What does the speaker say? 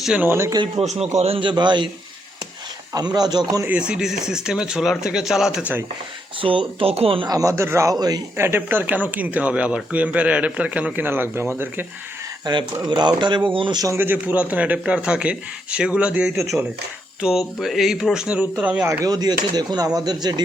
অনেকেই প্রশ্ন করেন যে ভাই, আমরা যখন এসিডিসি সিস্টেমে সোলার থেকে চালাতে চাই, সো তখন আমাদের এই অ্যাডাপ্টার কেন কিনতে হবে? আবার 2 অ্যাম্পিয়ারের অ্যাডাপ্টার কেন কেনা লাগবে আমাদেরকে? রাউটার এবং অনুর সঙ্গে যে পুরাতন অ্যাডাপ্টার থাকে সেগুলো দিয়েই তো চলে। তো এই প্রশ্নের উত্তর আমি আগেও দিয়েছি। দেখুন, আমাদের যে